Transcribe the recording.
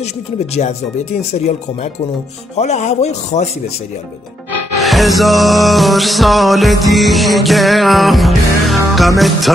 می‌تونه به جذابیت این سریال کمک کنه و حال هوای خاصی به سریال بده. هزار سال دیگه غم.